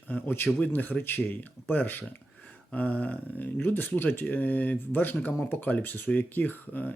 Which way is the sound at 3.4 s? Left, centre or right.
Left.